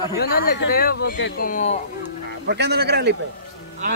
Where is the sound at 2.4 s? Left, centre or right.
Right.